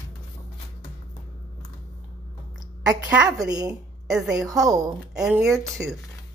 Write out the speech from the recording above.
A cavity is a hole in your tooth.